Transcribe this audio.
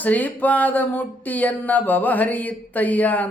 Shripada ಮುಟ್ಟಿಯನ್ನ ಭವಹರಿಯಿತ್ತಯ್ಯ.